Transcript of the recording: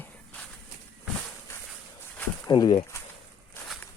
കണ്ടില്ലേ?